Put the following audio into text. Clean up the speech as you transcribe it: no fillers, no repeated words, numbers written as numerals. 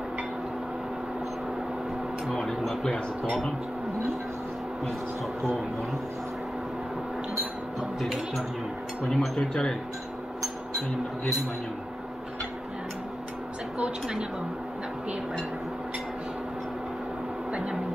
អូនេះមកផ្លេអាសតបហ្នឹងមានសតគោបងប្អូនអត់ទេចាស់ខ្ញុំព្រោះខ្ញុំមកជួយចិត្តទេខ្ញុំដាក់គេនេះមកខ្ញុំ សាច់គោឆ្ងាញ់ហ៎បងដាក់គេបាទតែញ៉ាំ។